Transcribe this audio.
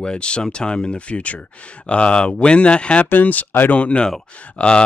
Wedge sometime in the future. When that happens, I don't know.